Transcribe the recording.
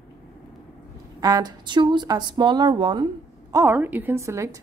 and choose a smaller one, or you can select